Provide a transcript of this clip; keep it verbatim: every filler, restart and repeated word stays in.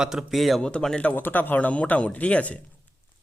মাত্র পেয়ে যাবো। তো বান্ডেলটা অতটা ভালো না, মোটামুটি, ঠিক আছে।